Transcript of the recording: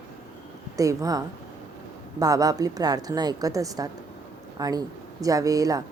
तेव्हा बाबा आपली प्रार्थना ऐकत असतात आणि ज्या वेळेला.